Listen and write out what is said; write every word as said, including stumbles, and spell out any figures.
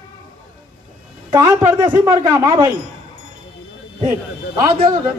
कहाँ परदेसी मरकाम? हाँ भाई ठीक, हाँ दे दो।